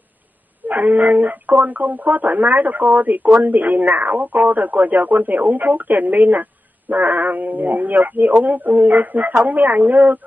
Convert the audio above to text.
Con không có thoải mái đâu cô, thì con bị não cô rồi, cô giờ con phải uống thuốc triền miên à, mà nhiều khi uống sống với anh.